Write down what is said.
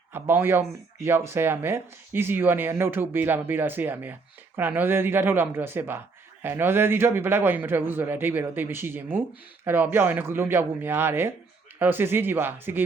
အပေါင်းရောက်ရောက်ဆက်ရမယ်။ ECU ကနေအနှုတ်ထုတ်ပေးလားမပေးလားစစ်ရမယ်ခုန nozzle စီလားထုတ်လားမထွက်စစ်ပါ။အဲ nozzle စီထွက်ပြီး plug coil မထွက်ဘူးဆိုတော့အဓိပ္ပာယ်တော့သိပ်မရှိချင်ဘူး။အဲ့တော့ပျောက်ရင်တစ်ခုလုံးပျောက်ဖို့များတယ်အဲ့တော့စစ်ဆေးကြည့်ပါ။ CK။